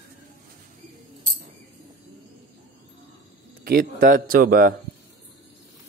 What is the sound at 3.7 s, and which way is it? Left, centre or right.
A man's voice, right.